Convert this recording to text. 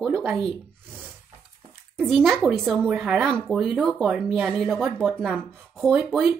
আহি। জিনা কৰিছ মোৰ হাৰাম, কৰিলেও কৰ মিয়ানীৰ লগত বদনাম। হৈ পৰিল।